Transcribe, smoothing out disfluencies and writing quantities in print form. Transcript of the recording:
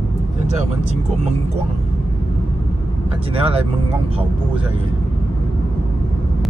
现在我们经过蒙光，那今天要来蒙光跑步一下也。